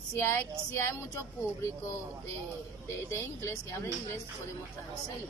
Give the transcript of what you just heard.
Si hay mucho público de inglés, que habla inglés, podemos traducirlo.